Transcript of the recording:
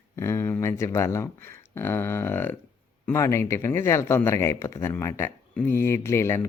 మంచి బలం. మార్నింగ్ టిఫిన్కి చాలా తొందరగా అయిపోతుంది అనమాట. ఈ ఇడ్లీలు.